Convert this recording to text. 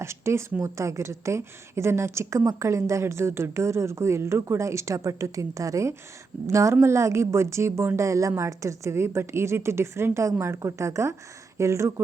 ಅಷ್ಟೇ ಸ್ಮೂತಾಗಿರುತ್ತೆ. ಇದನ್ನು ಚಿಕ್ಕ ಮಕ್ಕಳಿಂದ ಹಿಡಿದು ದೊಡ್ಡೋರವರೆಗೂ ಎಲ್ಲರೂ ಕೂಡ ಇಷ್ಟಪಟ್ಟು ತಿಂತಾರೆ. ನಾರ್ಮಲಾಗಿ ಬಜ್ಜಿ ಬೋಂಡ ಎಲ್ಲ ಮಾಡ್ತಿರ್ತೀವಿ, ಬಟ್ ಈ ರೀತಿ ಡಿಫ್ರೆಂಟಾಗಿ ಮಾಡಿಕೊಟ್ಟಾಗ ಎಲ್ಲರೂ ಕೂಡ.